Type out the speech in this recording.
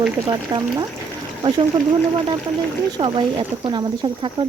বলতে পারতাম না। অসংখ্য ধন্যবাদ আপনাদেরকে সবাই এতক্ষণ আমাদের সাথে থাকার।